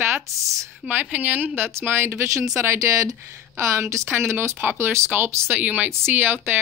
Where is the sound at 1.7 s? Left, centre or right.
Right.